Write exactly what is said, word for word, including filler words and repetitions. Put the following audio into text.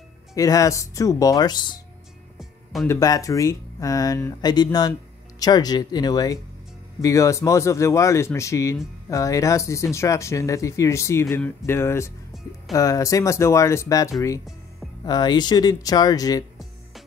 It has two bars on the battery, and I did not charge it in a way because most of the wireless machine, uh, it has this instruction that if you receive the, the uh, same as the wireless battery, uh, you shouldn't charge it.